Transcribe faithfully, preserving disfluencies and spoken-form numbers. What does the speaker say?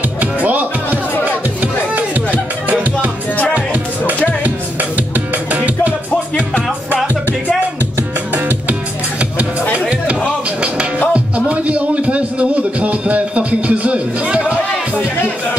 What? James, James, you've got to put your mouth round the big end. Oh. Am I the only person in the world that can't play a fucking kazoo?